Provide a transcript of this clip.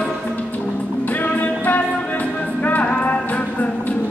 Building castles in the sky, just the